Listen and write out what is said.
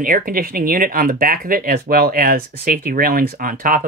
An air conditioning unit on the back of it, as well as safety railings on top